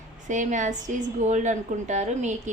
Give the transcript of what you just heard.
Same as is gold అనుకుంటారు. మీకు.